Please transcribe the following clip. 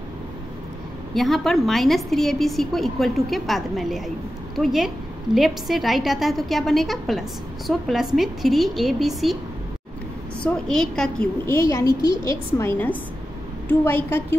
यहाँ पर -3abc को इक्वल टू के बाद मैं ले आई हूँ, तो ये लेफ्ट से राइट आता है तो क्या बनेगा, plus. So plus में 3abc। सो ए का क्यूब, ए यानी कि x minus 2y का क्यूब।